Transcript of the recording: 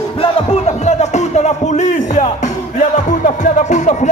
Filha da puta, filha da puta da polícia. Filha da puta, filha da puta, filha.